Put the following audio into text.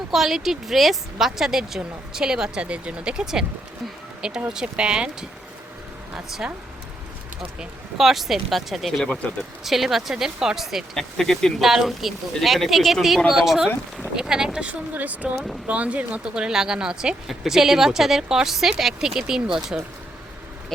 Quality dress বাচ্চাদের জন্য, ছেলে বাচ্চাদের জন্য, দেখেছেন? এটা হচ্ছে প্যান্ট। আচ্ছা, ওকে, কটসেট বাচ্চাদের, ছেলে বাচ্চাদের, ছেলে বাচ্চাদের কটসেট। 1 থেকে 3 বছর। দারুণ কিন্তু, 1 থেকে 3 বছর। এখানে একটা সুন্দর স্টোন ব্রঞ্জের মতো করে লাগানো আছে। ছেলে বাচ্চাদের কটসেট 1 থেকে 3 বছর।